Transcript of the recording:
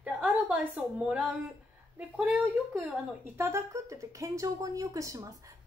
で、アドバイスをもらう。で、これをよくいただくって言って、謙譲語によくします。